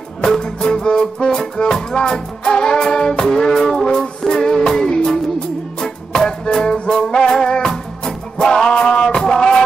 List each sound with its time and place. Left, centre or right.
0.2 s music: centre